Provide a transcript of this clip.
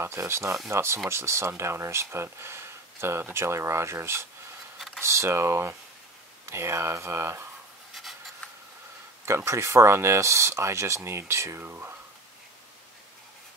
This. Not so much the Sundowners, but the Jolly Rogers. So yeah, I've gotten pretty far on this. I just need to